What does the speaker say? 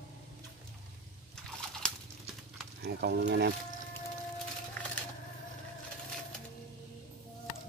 Hai con luôn nha anh em.